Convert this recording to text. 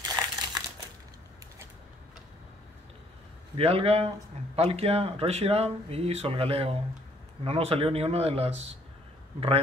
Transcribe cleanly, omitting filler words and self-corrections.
Dialga, Palkia, Reshiram y Solgaleo. No nos salió ni una de las